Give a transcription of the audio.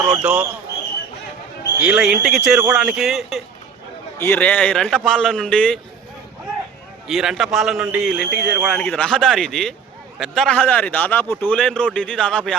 Road. వీళ్ళ ఇంటికి చేరుకోవడానికి ఈ రెంటపాళ్ల నుండి వీళ్ళ ఇంటికి చేరుకోవడానికి ఇది రహదారి. ఇది పెద్ద రహదారి, దాదాపు 2 లేన్ రోడ్డు. ఇది దాదాపు.